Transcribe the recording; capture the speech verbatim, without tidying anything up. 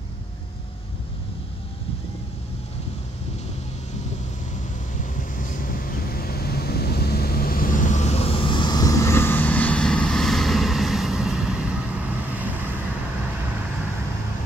(no speech)